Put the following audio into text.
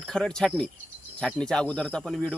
खरड छाटणीच्या अगोदरचा पण व्हिडिओ.